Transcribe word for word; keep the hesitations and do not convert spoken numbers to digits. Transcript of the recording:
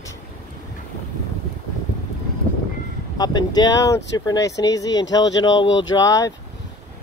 Up and down, super nice and easy, intelligent all-wheel drive.